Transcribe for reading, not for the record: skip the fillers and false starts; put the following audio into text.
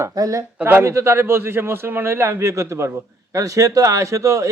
তাইলে? তা আমি তো তারে বলছি সে মুসলমান হইলে আমি বিয়ে করতে পারবো, কারণ সে তো।